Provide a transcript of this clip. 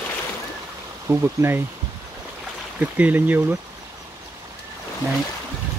Khu vực này cực kỳ là nhiều luôn. Đấy.